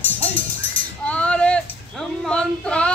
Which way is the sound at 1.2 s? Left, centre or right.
Centre.